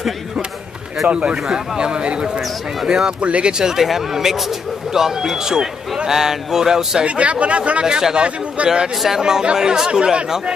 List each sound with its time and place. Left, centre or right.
1.3 s speech: right
2.8 s speech: centre
3.1 s speech: right
3.5 s speech: centre
7.1 s speech: right
7.8 s speech: centre
8.6 s speech: right
9.2 s speech: right